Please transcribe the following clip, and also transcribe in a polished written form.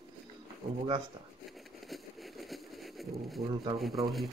Não vou gastar. Eu vou juntar pra comprar um rifle.